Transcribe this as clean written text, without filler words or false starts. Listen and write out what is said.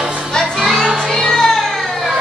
Let's hear you cheer!